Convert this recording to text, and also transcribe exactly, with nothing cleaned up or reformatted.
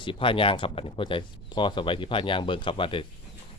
สิผ้ายางครับบัดนี้พ่อใจพ่อสวัยสิผ้ายางเบิ่งครับว่าได้